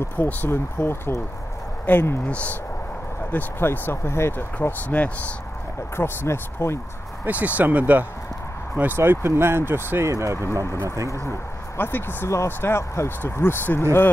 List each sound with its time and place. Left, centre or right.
0.0 s speech: left
2.2 s speech: centre
3.3 s speech: left
4.6 s speech: left
5.9 s speech: left
7.2 s speech: right
8.9 s speech: right
10.0 s speech: right
10.4 s speech: left